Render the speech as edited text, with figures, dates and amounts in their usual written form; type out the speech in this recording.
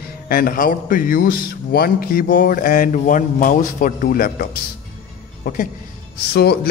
And how to use one keyboard and one mouse for two laptops. Okay, so